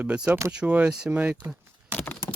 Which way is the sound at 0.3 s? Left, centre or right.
Right.